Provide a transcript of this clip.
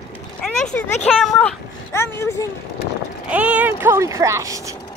And this is the camera I'm using. And Cody crashed.